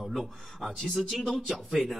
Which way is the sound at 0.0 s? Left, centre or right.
Centre.